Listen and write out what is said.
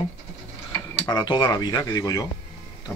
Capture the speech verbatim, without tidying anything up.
Para toda la vida, que digo yo.